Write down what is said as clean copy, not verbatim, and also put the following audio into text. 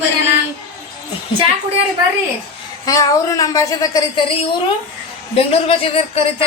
ಚಾ ಕುಡಿಯಾರಿ ಬರ್ರಿ. ಅವರು ನಮ್ಮ ಭಾಷೆದಾಗ ಕರೀತಾರೆ, ಇವರು ಬೆಂಗಳೂರು ಭಾಷೆದಾಗ ಕರೀತಾರೆ.